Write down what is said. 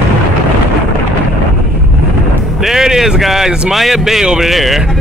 There it is, guys. It's Maya Bay over there.